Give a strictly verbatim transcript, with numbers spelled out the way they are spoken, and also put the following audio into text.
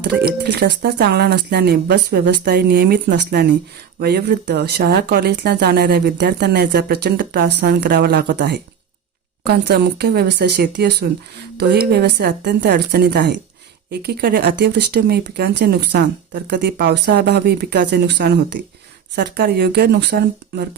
मात्र येथील रस्ता चांगला नसल्याने, बस व्यवस्थाही नियमित नसल्याने वयोवृद्ध, शाळा कॉलेजला जाणाऱ्या विद्यार्थ्यांना याचा प्रचंड त्रास सहन करावा लागत आहे. लोकांचा मुख्य व्यवसाय शेती असून तोही व्यवसाय अत्यंत अडचणीत आहे. एकीकडे अतिवृष्टीमुळे पिकांचे नुकसान तर कधी पावसाअभावी पिकाचे नुकसान होते. सरकार योग्य नुकसान.